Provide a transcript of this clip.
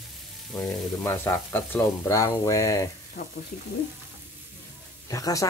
Oh ya, udah masak slombrang weh. Apa sih gue? Lah.